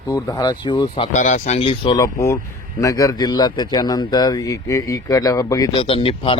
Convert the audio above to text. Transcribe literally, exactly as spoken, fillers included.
लातूर, धाराशिव, सातारा, सांगली, सोलापूर, नगर जिल्हा, त्याच्यानंतर इक- इकडल्या बघितलं तर निफाड.